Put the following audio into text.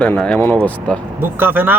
না, এমন অবস্থা। বুক কাঁপে না।